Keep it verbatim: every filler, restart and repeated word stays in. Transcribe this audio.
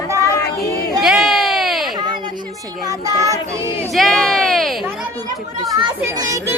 गेलेले आहे. जय. चढाओढीने सगळ्यांनी त्या ठिकाणी जय. कोल्हापूरचे प्रसिद्ध दागिने.